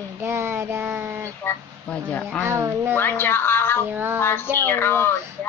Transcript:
Dada. Waja'alna siraja.